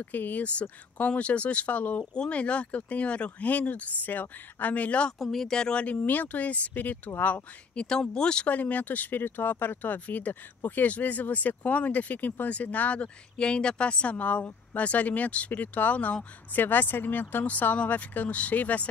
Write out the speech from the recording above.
Que isso. Como Jesus falou, o melhor que eu tenho era o reino do céu. A melhor comida era o alimento espiritual. Então busca o alimento espiritual para a tua vida, porque às vezes você come e ainda fica empanzinado e ainda passa mal. Mas o alimento espiritual não. Você vai se alimentando, sua alma vai ficando cheia, vai se